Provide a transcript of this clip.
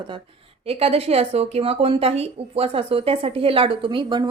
होतात. एकादशी असो किंवा कोणताही उपवास असो, त्यासाठी हे लाडू तुम्ही बनवू.